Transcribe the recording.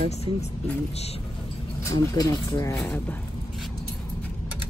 Cents each. I'm gonna grab.